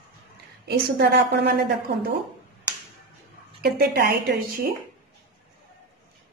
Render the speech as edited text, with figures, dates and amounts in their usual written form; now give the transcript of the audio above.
ଏଇ ସୂତାଟା ଆପଣମାନେ ଦେଖନ୍ତୁ କେତେ ଟାଇଟ୍ ଅଛି।